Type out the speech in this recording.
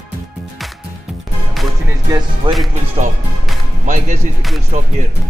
The question is, guess where it will stop. My guess is it will stop here.